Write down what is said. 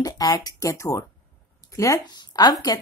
At cathode. Clear? अब।